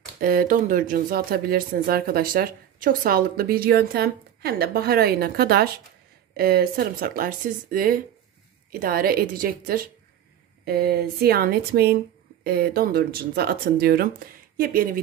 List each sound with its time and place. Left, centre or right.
0.2 s a woman's voice: right